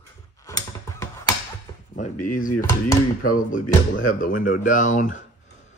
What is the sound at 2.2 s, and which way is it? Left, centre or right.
Speech, left.